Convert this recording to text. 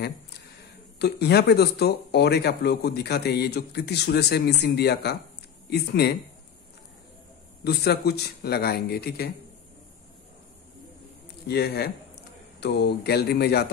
हैं। तो यहाँ पे दोस्तों और एक आप लोगों को दिखाते हैं, ये जो कृति सुरेश है मिस इंडिया का, इसमें दूसरा कुछ लगाएंगे, ठीक है। ये है, तो गैलरी में जाता।